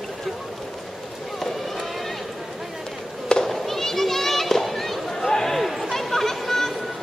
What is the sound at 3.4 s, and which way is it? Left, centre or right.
Children playing, centre.